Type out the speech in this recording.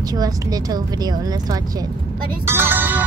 Chua's little video. Let's watch it. But it's not.